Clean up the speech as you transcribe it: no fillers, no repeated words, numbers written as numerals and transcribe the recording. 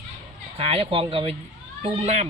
ขาเจ้าของก็ไปจุ่มน้ำ